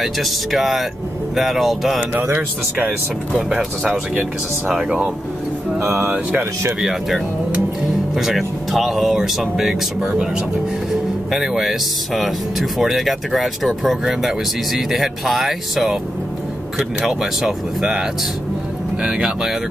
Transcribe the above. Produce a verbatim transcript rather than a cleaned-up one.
I just got that all done. Oh, there's this guy's. I'm going past his house again because this is how I go home. Uh, he's got a Chevy out there. Looks like a Tahoe or some big Suburban or something. Anyways, uh, two forty. I got the garage door program. That was easy. They had pie, so couldn't help myself with that. And I got my other